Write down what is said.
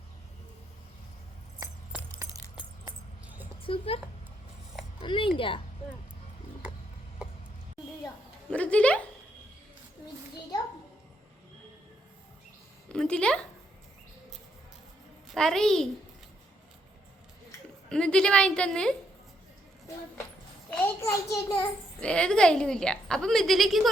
Super. ഒന്നുമില്ല. മൃദുല, മൃദുല പറയ്. മൃദുല വാങ്ങി തന്ന്. ഏത് കയ്യിലുമില്ല. അപ്പൊ മൃദുലയ്ക്ക്.